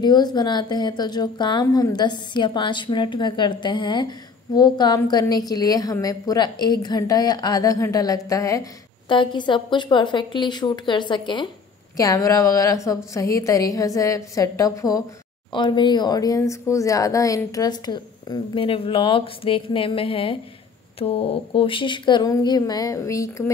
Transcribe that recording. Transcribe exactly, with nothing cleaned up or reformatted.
Videos बनाते हैं तो जो काम हम दस या पाँच मिनट में करते हैं वो काम करने के लिए हमें पूरा एक घंटा या आधा घंटा लगता है, ताकि सब कुछ परफेक्टली शूट कर सकें, कैमरा वगैरह सब सही तरीके से सेटअप हो। और मेरी ऑडियंस को ज़्यादा इंटरेस्ट मेरे व्लॉग्स देखने में है, तो कोशिश करूँगी मैं वीक में।